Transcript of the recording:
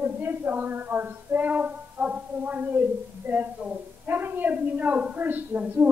Dishonor are self-appointed vessels. How many of you know Christians who